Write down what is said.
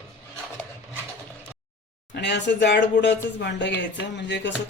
आणि असं जाड बुडाचंच भांडं घ्यायचं, म्हणजे कसं.